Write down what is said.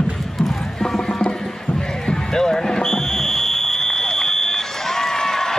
Miller.